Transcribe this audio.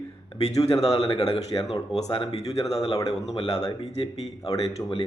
ബിജു ജനതാദളിന്റെ ഘടകകക്ഷിയായിരുന്നു. അവസാനം ബിജു ജനതാദൾ അവിടെ ഒന്നുമല്ലാതായി. BJP അവിടെ ഏറ്റവും വലിയ